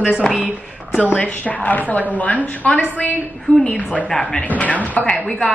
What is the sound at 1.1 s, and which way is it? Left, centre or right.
A woman's voice, left.